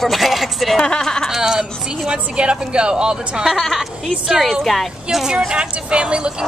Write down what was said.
By accident. See, he wants to get up and go all the time. He's a curious guy. You know, if you're an active family looking